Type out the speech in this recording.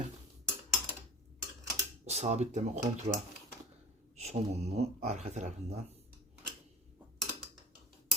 Sabitleme kontra somunlu arka tarafından.